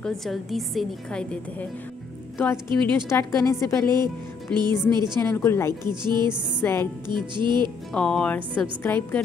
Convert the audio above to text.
जल्दी से दिखाई देते हैं। तो आज की वीडियो स्टार्ट करने से पहले प्लीज़ मेरे चैनल को लाइक कीजिए, शेयर कीजिए और सब्सक्राइब कर।